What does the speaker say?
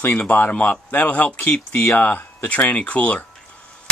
Clean the bottom up. That'll help keep the tranny cooler.